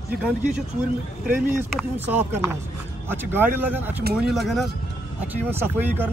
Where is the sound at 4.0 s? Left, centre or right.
Right.